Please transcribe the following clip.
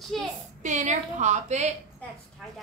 Spinner Pop It. That's tie-dye.